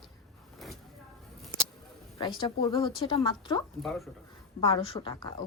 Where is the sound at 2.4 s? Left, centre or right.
Centre.